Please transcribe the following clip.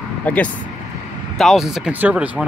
I guess thousands of conservatives went